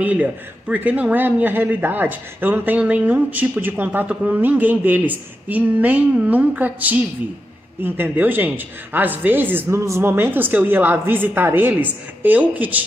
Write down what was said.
Porque não é a minha realidade. Eu não tenho nenhum tipo de contato com ninguém deles e nem nunca tive. Entendeu, gente? Às vezes, nos momentos que eu ia lá visitar eles, eu que